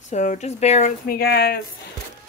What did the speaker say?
So just bear with me, guys.